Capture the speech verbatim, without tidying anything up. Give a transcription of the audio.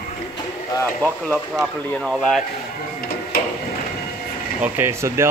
Uh, buckle up properly and all that. Okay, so Del.